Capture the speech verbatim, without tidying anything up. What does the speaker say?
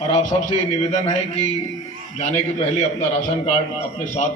और आप सबसे निवेदन है कि जाने के पहले अपना राशन कार्ड अपने साथ।